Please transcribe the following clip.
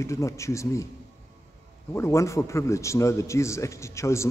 You did not choose me. And what a wonderful privilege to know that Jesus actually chosen